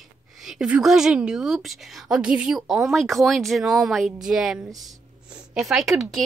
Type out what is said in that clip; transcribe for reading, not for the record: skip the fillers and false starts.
If you guys are noobs, I'll give you all my coins and all my gems. If I could give